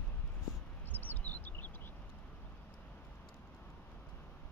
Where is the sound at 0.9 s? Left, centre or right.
Left.